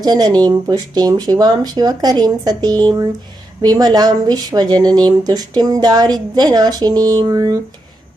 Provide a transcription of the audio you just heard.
ಜನನೀಂ ಪುಷ್ಟೀಂ ಶಿವಾಂ ಶಿವಕರೀಂ ಸತೀಂ ವಿಮಲಾಂ ವಿಶ್ವಜನನೀಂ ತುಷ್ಟಿಂ ದಾರಿದ್ರ್ಯನಾಶಿನೀಂ.